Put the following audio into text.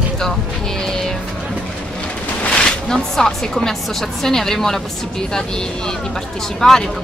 E non so se come associazione avremo la possibilità di partecipare.